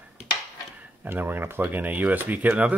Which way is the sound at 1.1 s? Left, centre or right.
Right.